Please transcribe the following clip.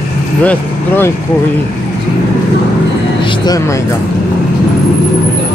203 i štemaj ga.